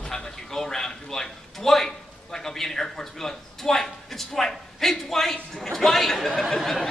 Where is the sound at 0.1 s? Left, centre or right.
Centre.